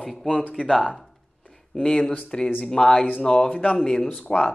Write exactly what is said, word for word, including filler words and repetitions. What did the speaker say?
Quanto que dá? Menos treze mais nove dá menos quatro.